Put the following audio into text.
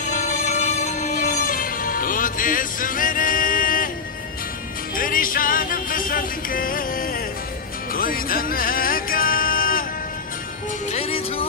ओ देश मेरे तेरी शान पे सदके, कोई धन है क्या तेरी।